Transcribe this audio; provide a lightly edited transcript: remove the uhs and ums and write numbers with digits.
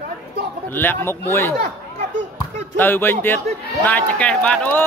លាក់មុខមួយទៅវិញទៀតដាច់ចកេះបាត់អូ។